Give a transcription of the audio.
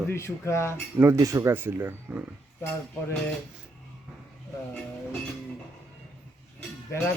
নদী শুখা। নদী শোকা ছিল। তারপরে বেড়া।